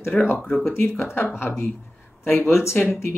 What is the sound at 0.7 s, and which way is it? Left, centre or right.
Speech, left.